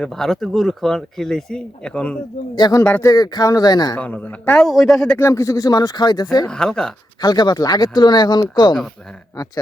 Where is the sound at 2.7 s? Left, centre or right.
Left.